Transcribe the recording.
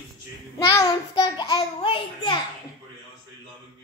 Now I'm stuck all the way down.